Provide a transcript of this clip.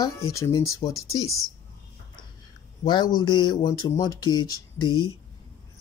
It remains what it is. Why will they want to mortgage the